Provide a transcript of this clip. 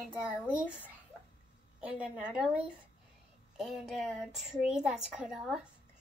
And a leaf, and another leaf, and a tree that's cut off.